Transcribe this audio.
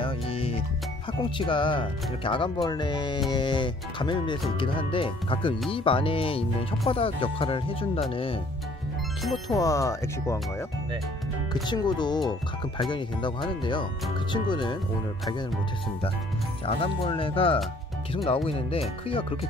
이 학꽁치가 이렇게 아간벌레에 감염돼서 있기도 한데 가끔 입 안에 있는 혓바닥 역할을 해준다는 키모토아 엑시고아인가요? 네. 그 친구도 가끔 발견이 된다고 하는데요. 그 친구는 오늘 발견을 못했습니다. 아간벌레가 계속 나오고 있는데 크기가 그렇게